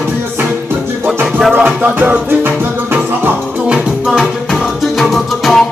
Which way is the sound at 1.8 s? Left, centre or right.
Right.